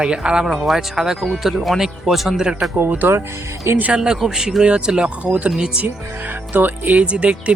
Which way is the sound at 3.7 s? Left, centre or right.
Right.